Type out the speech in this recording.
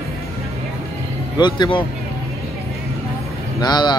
Lo último. Nada.